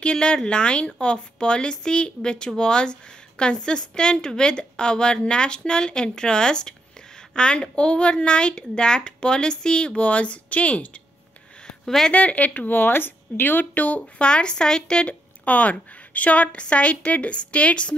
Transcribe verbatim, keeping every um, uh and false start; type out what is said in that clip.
Line of policy which was consistent with our national interest, and overnight that policy was changed. Whether it was due to far-sighted or short-sighted statesmanship.